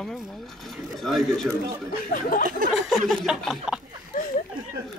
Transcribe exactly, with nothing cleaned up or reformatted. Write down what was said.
Sai che c'è uno specchio? Chiudi gli occhi.